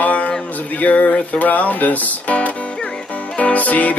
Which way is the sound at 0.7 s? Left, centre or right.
Left.